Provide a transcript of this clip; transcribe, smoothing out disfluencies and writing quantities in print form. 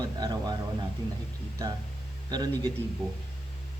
At araw-araw natin nakikita, pero negatibo.